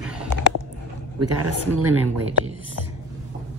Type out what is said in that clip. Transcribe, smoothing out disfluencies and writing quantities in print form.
We got us some lemon wedges.